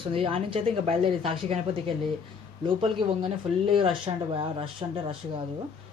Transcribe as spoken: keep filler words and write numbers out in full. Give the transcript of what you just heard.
ఆ నుంచి అయితే ఇంకా బయలుదేరి సాక్షి గణపతికి వెళ్ళి లోపలికి వంగనే ఫుల్ రష్ అంటే భయ, రష్ అంటే రష్ కాదు.